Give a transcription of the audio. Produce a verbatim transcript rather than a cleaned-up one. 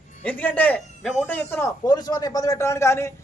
ఎందుకంటే మేము ఒకటే చెప్తున్నాం, పోలీసు వారిని ఇబ్బంది పెట్టాలని కానీ.